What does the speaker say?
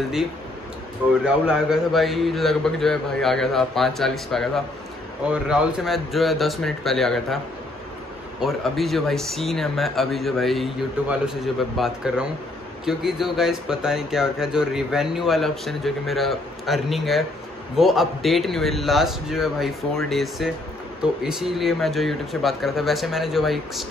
जल्दी। और राहुल आ गया था भाई लगभग जो है भाई आ गया था 5:40 पे आ गया था, और राहुल से मैं जो है 10 मिनट पहले आ गया था। और अभी जो भाई सीन है, मैं अभी जो भाई यूट्यूब वालों से जो बात कर रहा हूँ, क्योंकि जो गाइस पता नहीं क्या होता है, जो रिवेन्यू वाला ऑप्शन है जो कि मेरा अर्निंग है वो अपडेट नहीं हुई लास्ट जो है भाई 4 डेज से, तो इसीलिए मैं जो यूट्यूब से बात कर रहा था। वैसे मैंने जो भाई